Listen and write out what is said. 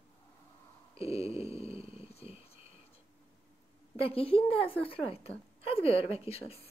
Így, így, így. De kihindázott rajta? Hát görbe kis.